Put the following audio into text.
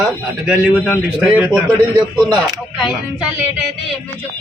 రేపు పొద్దుటి చెప్తున్నా. ఒక 5 నిమిషాలు లేట్ అయితే ఎమ్మెల్సీ.